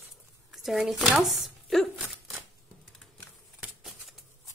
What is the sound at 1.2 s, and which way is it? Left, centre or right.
Chopping, centre.